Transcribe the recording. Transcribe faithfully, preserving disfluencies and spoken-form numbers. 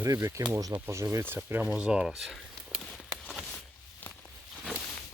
Гриб, яким можна поживитися прямо зараз.